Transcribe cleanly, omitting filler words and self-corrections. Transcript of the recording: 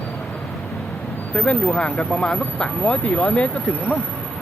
เซเว่นอยู่ห่างกันประมาณสัก300-400 เมตรก็ถึงแล้วมั้ง